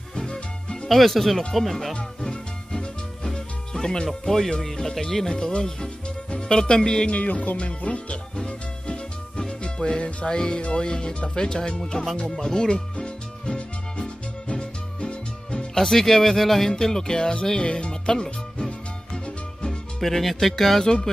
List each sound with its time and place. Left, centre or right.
0.1 s music: centre
0.8 s speech: centre
2.2 s music: centre
6.3 s speech: centre
7.1 s speech: left
7.5 s music: left; by 18.7 s centre
20.0 s speech: centre